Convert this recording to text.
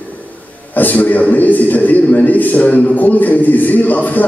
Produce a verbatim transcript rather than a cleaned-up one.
السوريا c'est-à-dire مانيك سرا نكون concrétiser الأفكار.